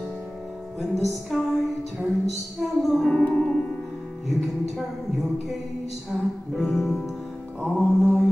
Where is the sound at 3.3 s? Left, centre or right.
Centre.